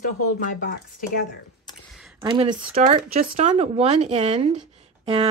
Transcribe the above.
To hold my box together. I'm going to start just on one end and